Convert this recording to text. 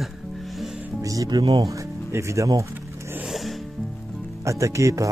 Visiblement, évidemment, attaqué par